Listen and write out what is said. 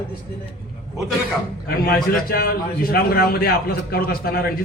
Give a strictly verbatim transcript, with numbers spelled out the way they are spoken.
होतं ना काम. कारण माळशिरसच्या विश्रामगृहामध्ये आपला सत्कार होत असताना रणजित.